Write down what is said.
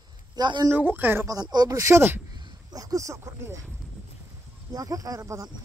Yaa inugu khayr badan oo bulshada wax ku soo kordhiya? Yaa ka khayr badan?